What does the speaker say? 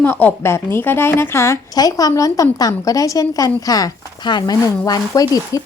มาอบแบบนี้ก็ได้นะคะ ใช้ความร้อนต่ำๆก็ได้เช่นกันค่ะ ผ่านมา1วันกล้วยดิบที่